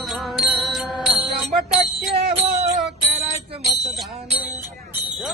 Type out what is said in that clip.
100% हो करायचं मतदान.